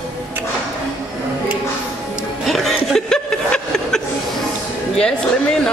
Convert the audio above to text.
Yes, lemon.